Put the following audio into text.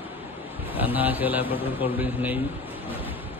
କାହ୍ନା ଆସିଗଲା ଏପଟରୁ cold drinks ନେଇକି।